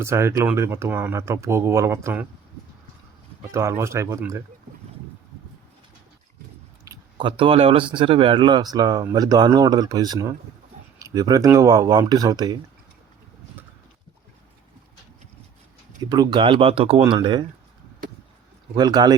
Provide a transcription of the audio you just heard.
హైట్లో ఉండేది మొత్తం మొత్తం పోగు వల మొత్తం మొత్తం ఆల్మోస్ట్ అయిపోతుంది. కొత్త వాళ్ళు ఎవరు వచ్చినా సరే వేడలో అసలు మరి దారుణంగా ఉంటుంది పొజిషను, విపరీతంగా వామిటింగ్స్ అవుతాయి. ఇప్పుడు గాలి బాగా తక్కువ ఉందండి. ఒకవేళ గాలి.